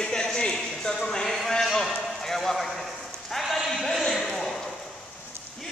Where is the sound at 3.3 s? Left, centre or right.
Centre.